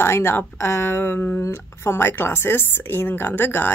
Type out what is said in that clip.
Signed up for my classes in Gundagai.